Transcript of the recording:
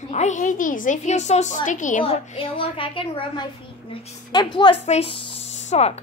I hate these. They feel so sticky. Look, I can rub my feet next to And plus, they suck.